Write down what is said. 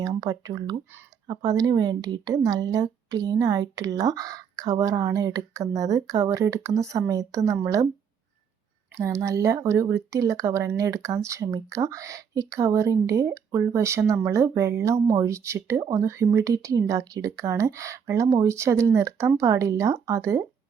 പറ്റുള്ളൂ. അപ്പോൾ അതിന് വേണ്ടിയിട്ട് നല്ല ക്ലീൻ ആയിട്ടുള്ള കവറാണ് എടുക്കുന്നത്. കവർ എടുക്കുന്ന സമയത്ത് നമ്മൾ നല്ല ഒരു വൃത്തിയുള്ള കവർ തന്നെ എടുക്കാൻ ശ്രമിക്കുക. ഈ കവറിന്റെ ഉൾവശം നമ്മൾ വെള്ളം ഒഴിച്ചിട്ട് ഒന്ന് ഹ്യൂമിഡിറ്റി ഉണ്ടാക്കിയെടുക്കുകയാണ്. വെള്ളം ഒഴിച്ച് അതിൽ നിർത്താൻ പാടില്ല, അത്.